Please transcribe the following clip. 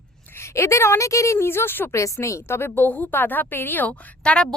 এদের অনেকেরই নিজস্ব প্রেস নেই, তবে বহু বাধা পেরিয়েও তারা।